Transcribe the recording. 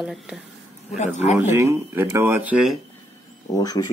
এটা গ্লোজিং, এটাও আছে। ও সুশীল।